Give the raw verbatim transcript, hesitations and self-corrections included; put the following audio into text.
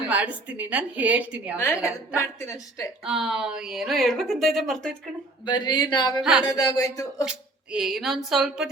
ಮಾಡಿಸ್ತೀನಿ, ನಾನು ಹೇಳ್ತೀನಿ ಯಾವ ತರ ಅಂತ. ಮಾಡ್ತೀನಿ ಅಷ್ಟೇ. ಆ, ಏನೋ ಹೇಳ್ಬೇಕಂತ ಇದೆ, ಮರ್ತೋಯ್ತು ಕಣೆ. ಬರೀ ನಾವೇ ಮಾಡೋದಾಗೋಯ್ತು. ಏನೋ ಒಂದ್ ಸ್ವಲ್ಪ.